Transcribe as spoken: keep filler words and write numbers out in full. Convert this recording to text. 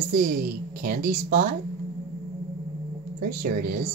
The candy spot? Pretty sure it is.